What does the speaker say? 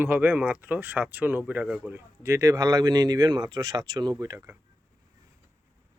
হবে মাত্র 790 টাকা করে। যেটাই ভালো লাগবে নিয়ে নেবেন, মাত্র 790 টাকা।